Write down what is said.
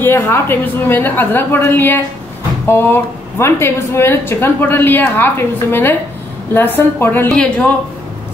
ये half table spoon मैंने अदरक पाउडर लिया है और 1 टेबल स्पून मैंने चिकन पाउडर लिया है, half table spoon मैंने लहसुन पाउडर लिया है। जो।